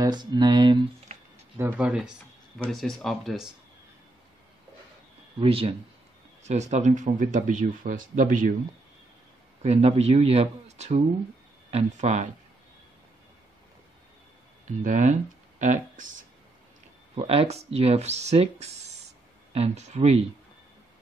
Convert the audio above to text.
Let's name the vertices of this region. So starting from with W first. W. Okay, in W you have 2 and 5. And then X. For X you have 6 and 3.